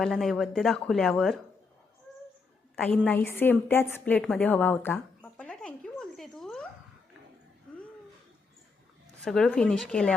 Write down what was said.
नैवेद्य दाखवल्यावर ताईंनाही सेम त्याच प्लेटमध्ये हवा होता. बाप्पाला thank you बोलते तू. सगळं फिनिश केल्या.